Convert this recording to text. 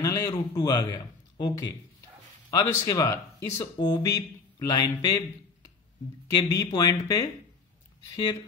ये √2 आ गया। ओके, अब इसके बाद इस OB line पे के B point पे फिर।